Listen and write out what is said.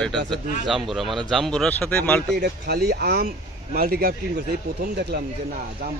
এটা জাম্বুরা, মানে জাম্বুরার সাথে মালটা। এটা খালি আম মাল্টি গ্রাফটিং করছে, এই প্রথম দেখলাম যে না।